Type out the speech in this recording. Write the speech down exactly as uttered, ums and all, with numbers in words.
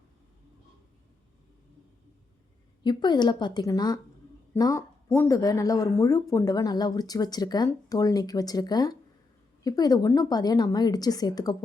இப்போ இதில் பார்த்திங்கன்னா நான் பூண்டுவை நல்லா ஒரு முழு பூண்டுவை நல்லா உரித்து வச்சுருக்கேன், தோல் நீக்கி வச்சுருக்கேன். இப்போ இதை ஒன்று பாதியாக நம்ம இடித்து சேர்த்துக்க.